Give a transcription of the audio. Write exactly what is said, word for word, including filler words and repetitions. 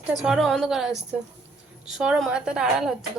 সরো, অন্ধকার আসছে, সরো, মাথাটা আড়াল হচ্ছে।